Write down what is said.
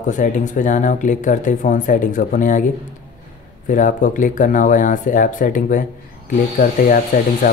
आपको सेटिंग्स पे जाना है और क्लिक करते ही phone settings open हो जाएगी। फिर आपको क्लिक करना होगा यहाँ से ऐप सेटिंग पे। क्लिक करते ही ऐप सेटिंग्स।